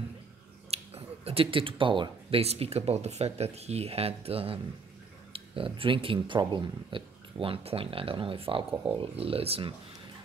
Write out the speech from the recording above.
Addicted to power. They speak about the fact that he had a drinking problem at one point. I don't know if alcoholism.